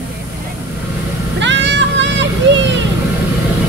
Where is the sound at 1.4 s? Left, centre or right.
Right.